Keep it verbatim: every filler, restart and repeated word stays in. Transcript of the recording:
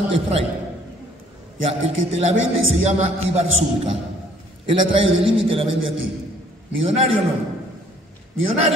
Spray. Ya, el que te la vende se llama Ibar Zulca. Él la trae de Lima y te la vende a ti. ¿Millonario o no? ¿Millonario?